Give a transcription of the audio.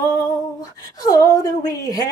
All that we have.